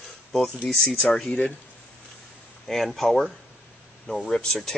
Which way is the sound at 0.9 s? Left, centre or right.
Centre.